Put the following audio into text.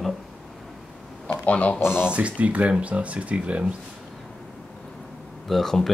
On off, on off. 60 grams, 60 grams. The complaint.